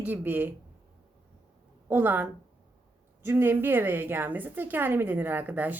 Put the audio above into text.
Gibi olan cümlenin bir araya gelmesi tekerleme denir arkadaşlar.